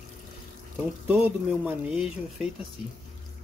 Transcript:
Então todo o meu manejo é feito assim.